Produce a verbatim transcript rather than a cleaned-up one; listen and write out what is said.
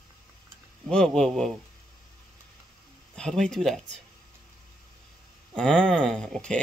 Whoa, whoa, whoa. How do I do that? Ah, okay.